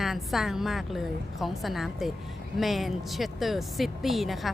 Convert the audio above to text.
งานสร้างมากเลยของสนามเตะแมนเชสเตอร์ซิตี้นะคะ